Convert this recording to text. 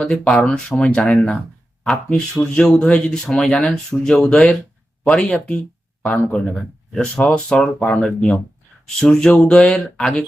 মধ্যে পালনের সময় জানেন না, আপনি সূর্য উদয়ে যদি সময় জানেন, সূর্য উদয়ের পরেই আপনি পালন করে নেবেন। এটা সহজ সরল পালনের নিয়ম। সূর্য উদয়ের আগে।